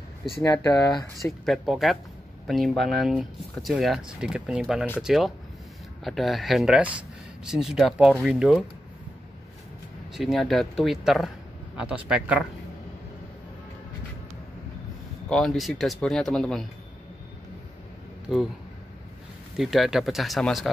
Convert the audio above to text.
Di sini ada six bed pocket, penyimpanan kecil ya, sedikit penyimpanan kecil. Ada handrest. Di sini sudah power window. Di sini ada tweeter atau speaker. Kondisi dashboardnya teman-teman, tuh tidak ada pecah sama sekali.